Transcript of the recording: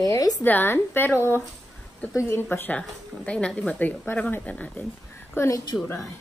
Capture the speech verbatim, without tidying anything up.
Hair is done, pero tutuyuin pa siya. Antayin natin matuyo para makita natin kung ano itsura.